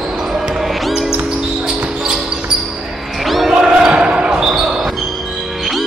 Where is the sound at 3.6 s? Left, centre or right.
Centre.